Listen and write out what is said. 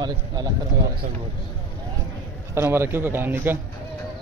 لالا اختر مبارک. اختر مبارک یو کنه نیکه.